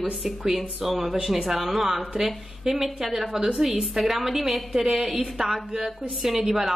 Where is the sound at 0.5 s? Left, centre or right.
Centre.